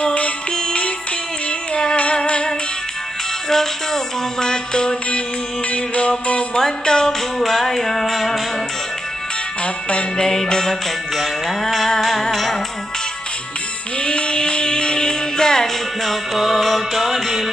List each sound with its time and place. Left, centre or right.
0.0 s music: left
0.6 s music: left
2.1 s music: left
3.4 s music: centre
5.7 s music: left
6.5 s music: centre
7.3 s music: centre
10.1 s music: centre
13.9 s music: left; by 17.5 s centre